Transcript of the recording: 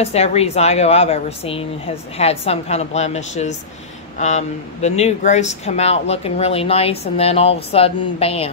Almost every Zygo I've ever seen has had some kind of blemishes. The new growths come out looking really nice, and then all of a sudden, bam,